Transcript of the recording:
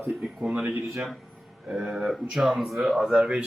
Teknik konulara gireceğim. Uçağımızı Azerbaycan